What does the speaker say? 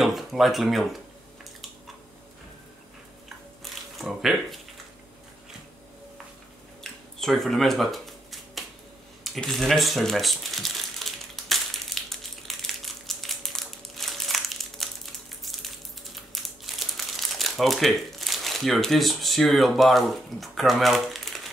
Lightly milled. Okay. Sorry for the mess, but it is the necessary mess. Okay, here it is, cereal bar with caramel.